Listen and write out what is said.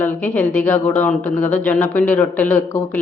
పిల్లలకి హెల్తీగా కూడా ఉంటుంది కదా. జొన్నపిండి రొట్టెలు ఎక్కువ.